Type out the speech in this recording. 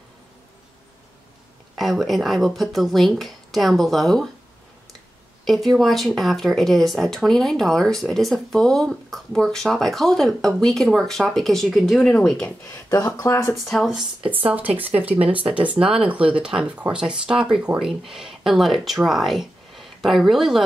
And I will put the link down below. If you're watching after, it is $29. It is a full workshop. I call it a weekend workshop because you can do it in a weekend. The class itself takes 50 minutes. That does not include the time, of course, I stop recording and let it dry. But I really love